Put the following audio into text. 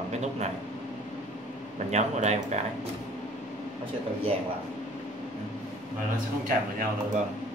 Cái nút này mình nhấn vào đây một cái, nó sẽ tự dàn lại. Mà nó sẽ không chạm vào nhau đâu. Vâng.